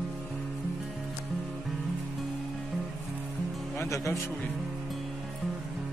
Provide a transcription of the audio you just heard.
وعندك شوية.